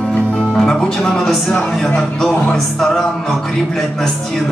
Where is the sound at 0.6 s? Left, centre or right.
Centre.